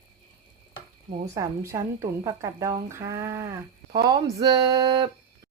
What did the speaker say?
หมูสามชั้นตุ๋นผักกาดดองค่ะ พร้อมเสิร์ฟ